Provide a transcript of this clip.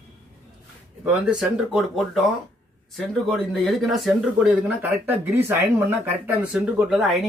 இப்போ வந்து சென்டர் கோடு போட்டுட்டோம். சென்டர் கோடு இந்த எதுக்குன்னா, சென்டர் கோடு எதுக்குன்னா கரெக்டாக கிரீஸ் அயன் பண்ணால் கரெக்டாக அந்த சென்டர் கோட்டில் தான் அயனிங்.